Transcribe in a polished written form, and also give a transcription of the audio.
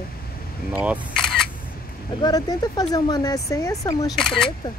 Nossa. Agora tenta fazer um mané sem essa mancha preta.